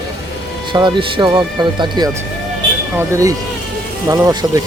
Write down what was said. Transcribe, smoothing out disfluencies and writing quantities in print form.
সারা বিশ্বে অবাকভাবে তাকিয়ে আছে আমাদের এই ভালোবাসা দেখে।